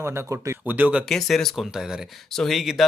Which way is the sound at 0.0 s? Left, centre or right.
Right.